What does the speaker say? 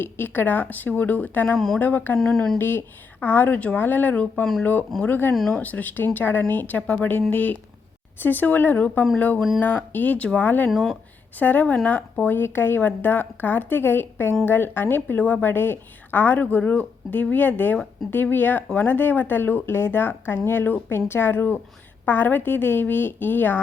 ఇక్కడ శివుడు తన మూడవ కన్ను నుండి 6 జ్వాలల రూపంలో మురుగన్ను సృష్టించాడని చెప్పబడింది. శిశువుల రూపంలో ఉన్న ఈ జ్వాలను శరవణ పోయికై వద్ద కార్తిగై పెంగల్ అని పిలువబడే ఆరుగురు దివ్య వనదేవతలు లేదా కన్యలు పెంచారు. పార్వతీదేవి ఈ